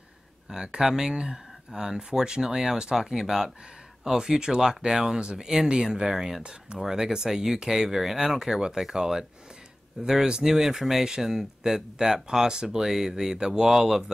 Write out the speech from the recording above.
coming. Unfortunately, I was talking about, oh, future lockdowns of Indian variant, or they could say UK variant. I don't care what they call it. There's new information that possibly the wall of